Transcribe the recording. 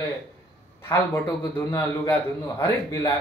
थाल बटुको धुन, लुगा धुनु, हरेक बेला।